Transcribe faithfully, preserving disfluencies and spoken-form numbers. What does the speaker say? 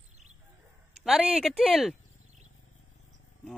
Lari kecil.